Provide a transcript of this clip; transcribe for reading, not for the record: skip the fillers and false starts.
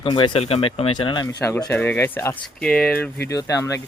Guys, welcome back to my channel. আমি সাগর সারিয়া। Guys, আজকের ভিডিওতে আমরা।